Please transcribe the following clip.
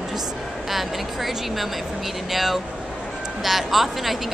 Just an encouraging moment for me to know that often I think